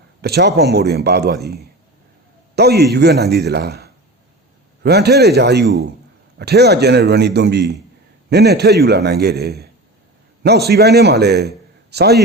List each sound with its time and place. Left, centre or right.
0.2 s a man's voice: right